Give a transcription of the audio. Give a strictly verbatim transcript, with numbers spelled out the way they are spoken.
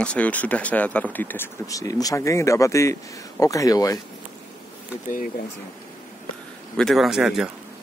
Saya sudah saya taruh di deskripsi. Musang King tidak pati oke ya, woi. Wite kurang sehat. Wite kurang sehat ya.